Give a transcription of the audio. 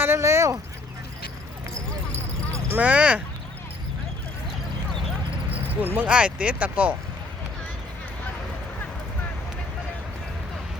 เร็วๆ มา อุ่นเมืองอ้ายเตะตะกร้อ